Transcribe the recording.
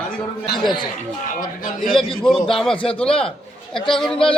ঠিক আছে, এটা কি গরুর দাম আছে এত না? একটা গরু নাহলে।